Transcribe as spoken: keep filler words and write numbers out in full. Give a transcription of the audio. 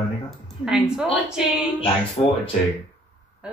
Thanks for watching. Thanks for watching.